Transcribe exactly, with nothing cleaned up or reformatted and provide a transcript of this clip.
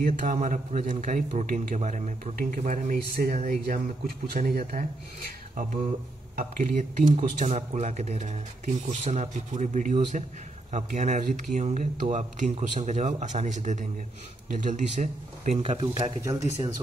ये था हमारा पूरा जानकारी प्रोटीन के बारे में। प्रोटीन के बारे में इससे ज़्यादा एग्जाम में कुछ पूछा नहीं जाता है। अब आपके लिए तीन क्वेश्चन आपको ला के दे रहे हैं। तीन क्वेश्चन आप पूरे वीडियो से आप ज्ञान अर्जित किए होंगे तो आप तीन क्वेश्चन का जवाब आसानी से दे देंगे। जल्दी से पेन कापी उठा के जल्दी से आंसर।